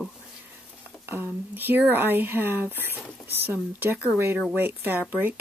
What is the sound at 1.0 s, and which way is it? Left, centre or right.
Speech, right.